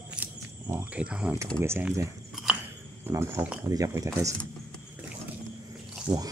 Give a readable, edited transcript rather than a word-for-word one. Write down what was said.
哦，其他可能狗嘅聲啫。諗好，我哋入去睇睇先。哇！